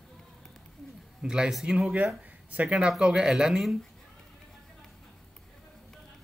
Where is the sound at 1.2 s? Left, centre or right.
Centre.